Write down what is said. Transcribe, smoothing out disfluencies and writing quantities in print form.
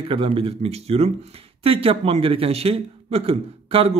Tekrardan belirtmek istiyorum. Tek yapmam gereken şey, bakın, kargo.